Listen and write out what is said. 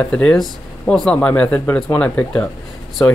Method is. Well, it's not my method, but it's one I picked up. So.